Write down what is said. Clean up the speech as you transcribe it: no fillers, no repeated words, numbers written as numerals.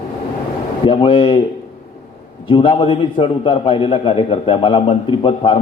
त्यामुळे जीवनामध्ये मी चढ उतार पाहिलेला कार्यकर्ता आहे. मला मंत्रिपद फार.